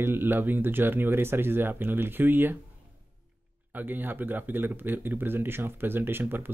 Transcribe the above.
Loving the journey वगैरह, ये सारी चीज़ें यहाँ पे इन्होंने लिखी हुई है। आगे यहाँ पे graphical representation of presentation purpose।